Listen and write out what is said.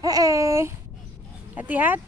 Hati-hati.